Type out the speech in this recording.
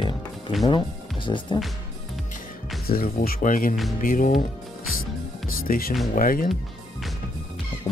El primero es este. Este es el Volkswagen Beetle Station Wagon.